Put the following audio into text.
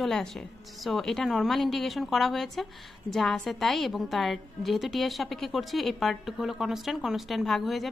চলে আসে। সো এটা নর্মাল ইন্টিগ্রেশন করা হয়েছে, যা আছে তাই, এবং তার যেহেতু টি এর সাপেক্ষে করছি, এই পার্টটুকু হলো কনস্ট্যান্ট, কনস্ট্যান্ট ভাগ হয়ে যাবে।